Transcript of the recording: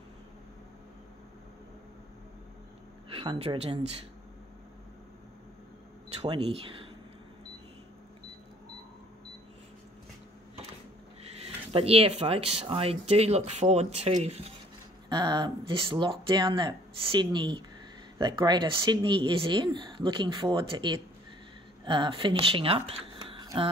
120. But yeah, folks, I do look forward to this lockdown that Greater Sydney is in. Looking forward to it finishing up.